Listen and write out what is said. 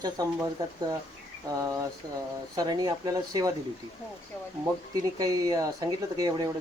संपर्कात सरांनी आपल्याला सेवा दिली होती. हो, सेवा. मग तिने काही सांगितलं होतं की एवढं एवढं?